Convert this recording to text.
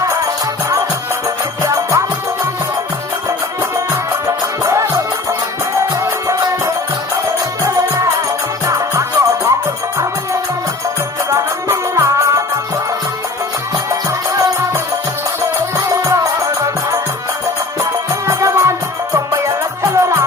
90 లక్షలు.